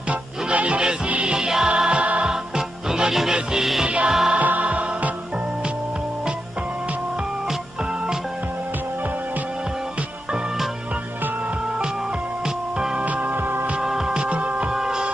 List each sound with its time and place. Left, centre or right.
0.1 s music: right
2.5 s music: centre
3.8 s music: right
4.1 s music: centre
4.4 s music: right
12.7 s music: centre
13.0 s music: right
13.7 s music: centre
14.7 s music: centre